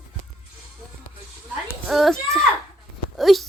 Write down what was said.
아니, 진짜! 으이씨.